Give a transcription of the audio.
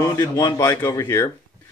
Wounded one bike over here.